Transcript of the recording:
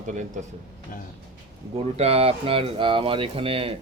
Length আছে। হ্যাঁ। গরুটা আপনার আমার এখানে।